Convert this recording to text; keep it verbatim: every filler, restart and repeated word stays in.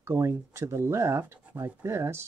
going to the left like this.